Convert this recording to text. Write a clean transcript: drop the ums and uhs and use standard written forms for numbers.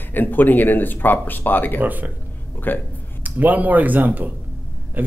And putting it in its proper spot again. Perfect. Okay. One more example. Have